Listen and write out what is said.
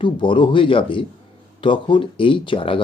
বড় হয়ে যাবে তখন এই চারা।